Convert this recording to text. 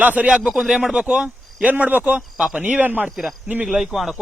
ಸರಿ ಆಗ್ಬೇಕು ಅಂದ್ರೆ ಏನ್ ಮಾಡ್ಬೇಕು? ಏನ್ ಮಾಡ್ಬೇಕು? ಪಾಪ ನೀವೇನ್ ಮಾಡ್ತೀರಾ? ನಿಮಗೆ ಲೈಕ್ ಮಾಡಕ್.